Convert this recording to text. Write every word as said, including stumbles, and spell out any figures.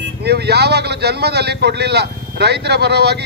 ನೀವು ಯಾವಾಗಲೂ ಜನ್ಮದಲ್ಲಿ ಕೊಡ್ಲಿಲ್ಲ. ರೈತರ ಪರವಾಗಿ.